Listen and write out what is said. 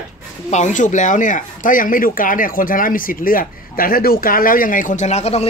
เป่ายิงฉุบแล้วเนี่ยถ้ายังไม่ดูการ์ดเนี่ยคนชนะมีสิทธิ์เลือกแต่ถ้าดูการ์ดแล้วยังไงคนชนะก็ต้อง